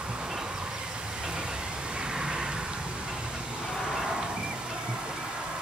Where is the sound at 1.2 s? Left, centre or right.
Right.